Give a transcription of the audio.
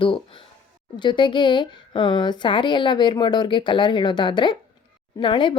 ಜೊತೆಗೆ ಸ್ಯಾರಿ ಎಲ್ಲ ವೇರ್ ಮಾಡೋರಿಗೆ ಕಲರ್ ಹೇಳೋದಾದರೆ ನಾಳೆ.